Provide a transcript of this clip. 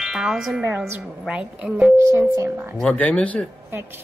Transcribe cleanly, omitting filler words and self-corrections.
1,000 barrels right in Next Gen Sandbox. What game is it? Next.